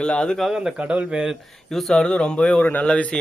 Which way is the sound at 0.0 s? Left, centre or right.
Centre.